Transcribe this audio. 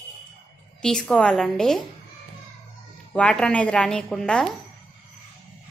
తీసుకోవాలండి, వాటర్ అనేది రానియకుండా.